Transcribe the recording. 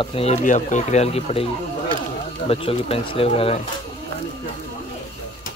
ये भी आपको 1 रियाल की पड़ेगी। बच्चों की पेंसिलें वगैरह हैं।